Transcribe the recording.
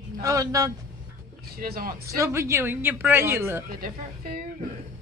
Oh, not. She doesn't want soup. Чтобы не пролила. The different food?